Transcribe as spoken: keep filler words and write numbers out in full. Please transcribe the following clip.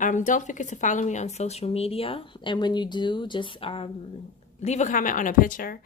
Um, don't forget to follow me on social media. And when you do, just, um, leave a comment on a picture.